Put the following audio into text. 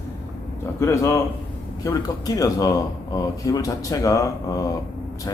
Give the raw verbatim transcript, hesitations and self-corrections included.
자, 그래서 케이블이 꺾이면서 어, 케이블 자체가 어,